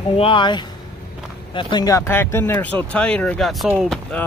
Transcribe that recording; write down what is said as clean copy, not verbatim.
Why that thing got packed in there so tight, or it got so